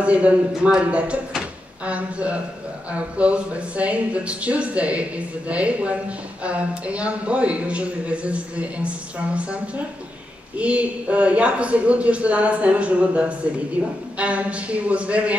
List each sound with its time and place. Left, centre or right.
0.0 s speech: right
10.6 s speech: right